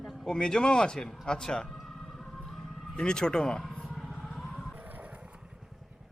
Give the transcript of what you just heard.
ও মেজমাও আছেন, আচ্ছা, ইনি ছোট মা।